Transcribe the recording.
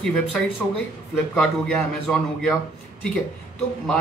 की वेबसाइट्स हो गई, फ्लिपकार्ट हो गया, अमेजॉन हो गया, ठीक है। तो।